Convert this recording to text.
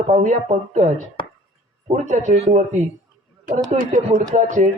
पाहूया पंकज पुढच्या चेंडूवरती, परंतु इथे पुढचा चेंडू.